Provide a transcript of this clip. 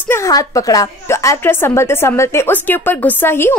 उसने हाथ पकड़ा तो एक्ट्रेस संभलते संभलते उसके ऊपर गुस्सा ही।